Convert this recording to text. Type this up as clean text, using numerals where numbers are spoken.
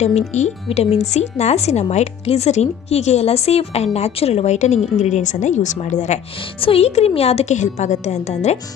Vitamin E, vitamin C, niacinamide, glycerin ಹೀಗೆ ಎಲ್ಲ safe and natural whitening ಇಂಗ್ರೀಡಿಯೆಂಟ್ಸನ್ನು use ಮಾಡಿದ್ದಾರೆ. So ಈ ಕ್ರೀಮ್ ಯಾವುದಕ್ಕೆ ಹೆಲ್ಪ್ ಆಗುತ್ತೆ ಅಂತಂದರೆ,